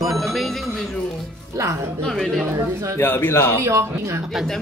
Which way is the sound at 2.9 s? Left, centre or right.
Left.